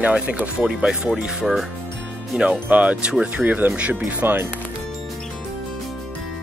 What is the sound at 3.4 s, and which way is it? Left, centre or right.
Speech, right.